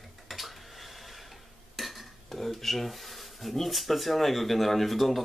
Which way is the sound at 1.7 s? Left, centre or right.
Centre.